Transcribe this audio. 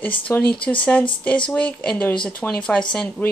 It's 22 cents this week, and there is a 25 cent